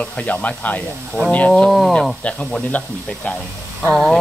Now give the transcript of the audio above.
เขย่าไม้ไผ่อะโคนเนี้ยส่วนนี้จะแต่ข้างบนนี่รัศมีไปไกล อ๋อ